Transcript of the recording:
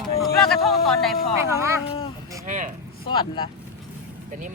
ลอยกระทงตอนใดพ่อ วันที่ 5 ซ่อนล่ะ แต่นี้